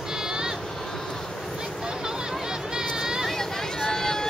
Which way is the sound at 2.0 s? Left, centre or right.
Right.